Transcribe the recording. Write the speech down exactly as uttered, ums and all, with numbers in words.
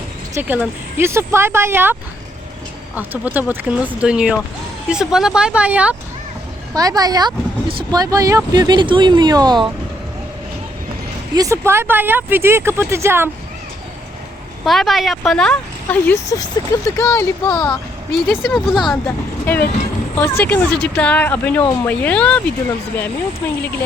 Hoşçakalın. Yusuf bay bay yap. Ahtapota bakın nasıl dönüyor. Yusuf bana bay bay yap. Bay bay yap. Yusuf bay bay yapmıyor, beni duymuyor. Yusuf bay bay yap, videoyu kapatacağım. Bay bay yap bana. Ay Yusuf sıkıldı galiba. Midesi mi bulandı? Evet. Hoşçakalın çocuklar. Abone olmayı, videolarımızı beğenmeyi unutmayın. Güle güle.